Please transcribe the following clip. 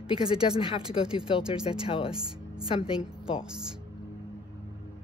Because it doesn't have to go through filters that tell us something false.